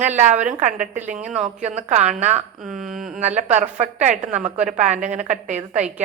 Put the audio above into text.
എല്ലാവരും കണ്ടിട്ടില്ലെങ്കിൽ നോക്കി ഒന്ന് കാണുക. നല്ല പെർഫെക്റ്റ് ആയിട്ട് നമുക്കൊരു പാൻറ് ഇങ്ങനെ കട്ട് ചെയ്ത് തയ്ക്കാം.